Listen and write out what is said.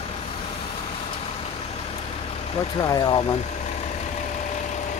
Go try, Almond.